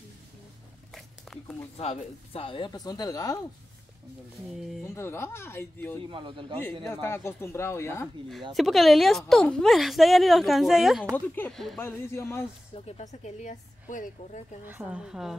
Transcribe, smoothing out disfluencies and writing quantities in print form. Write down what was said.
Y como sabe, pues son delgados. Son delgados. Ay, Dios. Sí, más los delgados tienen ya están acostumbrados ya. Agilidad, Sí, porque el Elías tú, mira, hasta ya ni lo alcancé ya. Nosotros qué, pues, va, le decía más. Lo que pasa es que Elías puede correr, que no está muy